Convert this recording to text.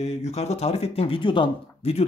Yukarıda tarif ettiğim videodan.